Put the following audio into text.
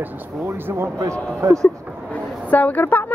Presents for. He's the one present. So we've got a Batman.